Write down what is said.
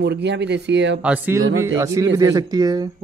मुर्गियां भी देसी है अब। असील भी दे सकती है।